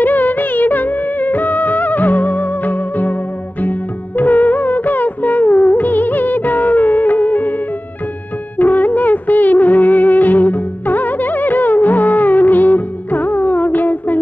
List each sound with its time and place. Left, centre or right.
0.0 s music of bollywood: left
4.2 s music: left
8.5 s music of bollywood: left